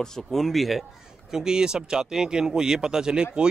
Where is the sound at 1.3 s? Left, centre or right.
Centre.